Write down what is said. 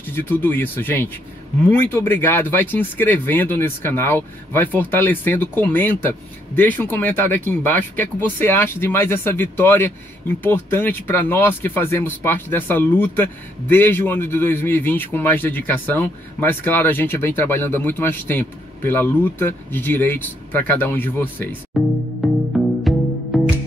De tudo isso, gente. Muito obrigado, vai te inscrevendo nesse canal, vai fortalecendo, comenta, deixa um comentário aqui embaixo o que é que você acha de mais essa vitória importante para nós que fazemos parte dessa luta desde o ano de 2020 com mais dedicação, mas claro, a gente vem trabalhando há muito mais tempo pela luta de direitos para cada um de vocês.